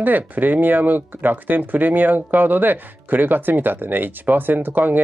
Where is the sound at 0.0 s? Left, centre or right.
Right.